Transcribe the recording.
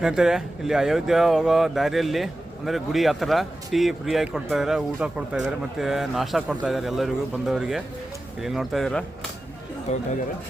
ಸ್ನೇಹಿತರೆ, ಇಲ್ಲಿ ಅಯೋಧ್ಯೆ ಹೋಗೋ ದಾರಿಯಲ್ಲಿ, ಅಂದರೆ ಗುಡಿ ಹತ್ರ ಟೀ ಫ್ರೀಯಾಗಿ ಕೊಡ್ತಾ ಇದ್ದಾರೆ, ಊಟ ಕೊಡ್ತಾ ಇದ್ದಾರೆ ಮತ್ತು ನಾಷ್ಟ ಕೊಡ್ತಾ ಇದ್ದಾರೆ ಎಲ್ಲರಿಗೂ ಬಂದವರಿಗೆ. ಇಲ್ಲಿ ನೋಡ್ತಾ ಇದ್ದಾರೆ, ತಗೋತಾ ಇದ್ದಾರೆ.